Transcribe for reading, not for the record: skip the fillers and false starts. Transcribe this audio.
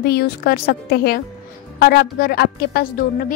भी यूज़ कर सकते हैं। और अगर आपके पास दोनों भी।